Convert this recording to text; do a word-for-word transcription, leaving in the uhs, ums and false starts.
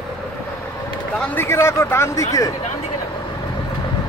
ডান দিকে রাখো, ডান দিকে। ডান দিকে রাখো।